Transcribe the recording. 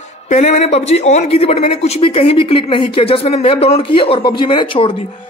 पहले मैंने PUBG on की थी बट मैंने कुछ भी कहीं भी क्लिक नहीं किया, जस्ट मैंने मैप डाउनलोड की और पबजी मैंने छोड़ दी।